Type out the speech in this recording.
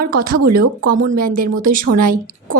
কথাগুলো কমন ম্যানদের মতোই শোনায়।